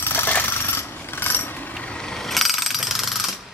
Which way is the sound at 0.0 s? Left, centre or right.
Left.